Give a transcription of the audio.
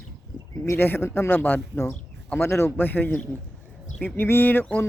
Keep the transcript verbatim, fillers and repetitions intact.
বিদায় হতে আমরা বাধ্য, আমাদের অভ্যাস হয়ে যেত। পৃথিবীর।